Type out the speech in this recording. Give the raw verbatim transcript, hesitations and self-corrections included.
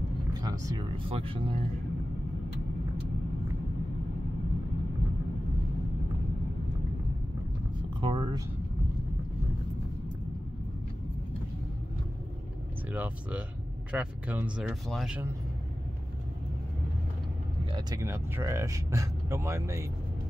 Kind of see a reflection there. Off the cars. See it off the traffic cones there flashing. Guy taking out the trash. Don't mind me.